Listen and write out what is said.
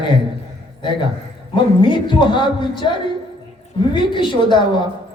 आहेत, नाही का? मग मी तू हा विचारी विवेकी शोधावा.